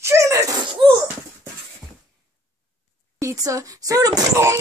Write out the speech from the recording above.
Seamus! Pizza, soda.